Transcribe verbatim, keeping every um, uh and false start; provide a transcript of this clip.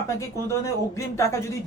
আপনাকে কোনো ধরনের অগ্রিম টাকা যদি।